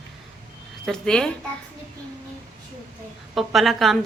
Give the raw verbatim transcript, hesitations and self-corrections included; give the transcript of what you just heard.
तर ते पप्पाला काम.